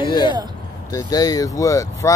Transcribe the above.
Yeah. Today is what?